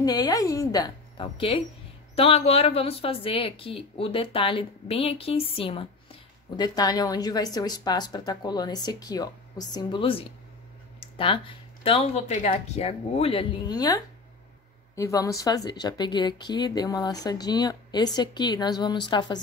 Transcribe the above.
Ainda, tá ok? Então, agora vamos fazer aqui o detalhe bem aqui em cima. O detalhe onde vai ser o espaço pra tá colando esse aqui, ó, o símbolozinho, tá? Então, vou pegar aqui a agulha, linha, e vamos fazer. Já peguei aqui, dei uma laçadinha. Esse aqui, nós vamos estar fazendo.